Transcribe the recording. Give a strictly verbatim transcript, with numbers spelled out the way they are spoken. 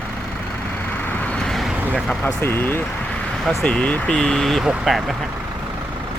นี่นะครับภาษี ภาษีปี หกแปด นะฮะ